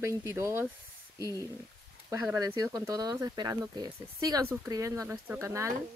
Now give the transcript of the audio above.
22 y pues agradecidos con todos, esperando que se sigan suscribiendo a nuestro canal.